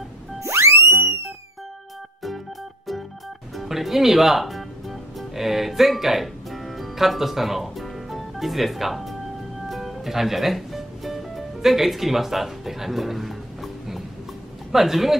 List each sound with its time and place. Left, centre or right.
0.5 s music: right
3.5 s music: centre
14.7 s a man's voice: centre